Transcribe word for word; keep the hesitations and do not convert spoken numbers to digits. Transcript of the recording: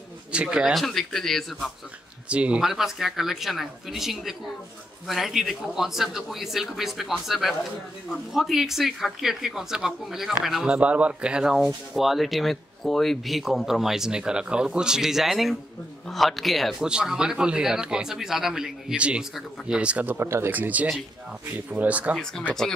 ठीक है, कलेक्शन देखते जाइए सिर्फ आप सर जी। हमारे पास क्या कलेक्शन है, फिनिशिंग देखो, वैरायटी देखो, कॉन्सेप्ट देखो। ये सिल्क बेस पे कॉन्सेप्ट है और बहुत ही एक से एक हटके हटके कॉन्सेप्ट आपको मिलेगा पहना हुआ, मैं बार बार कह रहा हूँ क्वालिटी में कोई भी कॉम्प्रोमाइज नहीं कर रखा, और कुछ बिल्कुल भी नहीं डिजाइनिंग हटके है, कुछ और हमारे पास बिल्कुल ही हटके। डिजाइनर कॉन्सेप्ट भी ज्यादा मिलेंगे। ये देखो जी ये इसका दुपट्टा इसका दुपट्टा देख लीजिए जी, आप, ये पूरा इसका ये इसका मैचिंग। दुपट्टा।